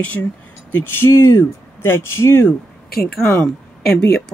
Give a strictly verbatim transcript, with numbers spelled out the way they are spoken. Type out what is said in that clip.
That you, that you can come and be a